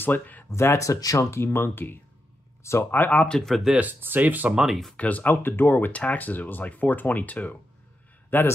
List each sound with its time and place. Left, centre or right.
0.0 s speech: left
0.5 s speech: left
1.4 s speech: left
3.3 s speech: centre
3.7 s speech: right
4.6 s speech: centre
4.9 s speech: centre